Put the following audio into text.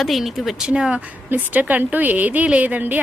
దీనికి వచ్చిన మిస్టేక్ అంటూ ఏదీ లేదండి.